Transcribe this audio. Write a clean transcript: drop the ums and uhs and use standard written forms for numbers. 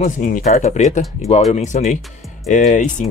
Em micarta preta, igual eu mencionei. E sim,